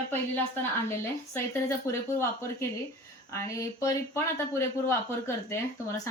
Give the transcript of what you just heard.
पहिलीला असताना आणलेले. सई तर ह्याचा पुरेपूर वापर केली आणि परी पण आता पुरेपूर वापर करते. तुम्हाला.